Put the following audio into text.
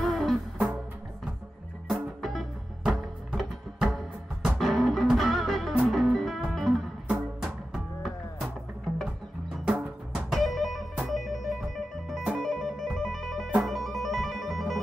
(no speech)